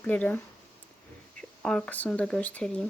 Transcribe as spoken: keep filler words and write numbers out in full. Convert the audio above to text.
Şu arkasını da göstereyim.